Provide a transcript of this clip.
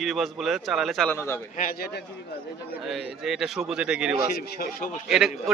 গিরিবাজ বলে চালালে চালানো যাবে। হ্যাঁ, যেটা গিরিবাজ, এই যে এটা সবুজ, এটা গিরিবাজ। সবুজ। এটা।